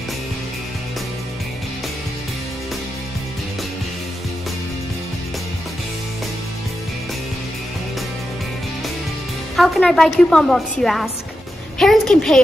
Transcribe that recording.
How can I buy coupon books, you ask? Parents can pay